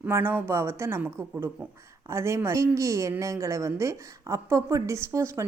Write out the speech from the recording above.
மனோபாவத்தை நமக்கு கொடுக்கும். அதே மாதிரி தேங்கிய எண்ணங்களை வந்து அப்பப்போ டிஸ்போஸ் பண்ணி.